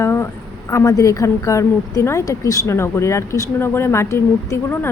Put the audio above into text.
আমাদের এখানকার মূর্তি নয়, এটা কৃষ্ণনগরের। আর কৃষ্ণনগরের মাটির মূর্তিগুলো না